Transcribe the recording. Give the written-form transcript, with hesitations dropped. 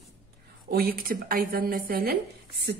ويكتب أيضا مثلا.